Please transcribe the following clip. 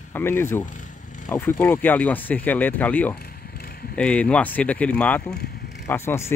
Amenizou. Aí eu fui coloquei ali uma cerca elétrica ali, ó. No aceiro daquele mato. Passou uma cerca.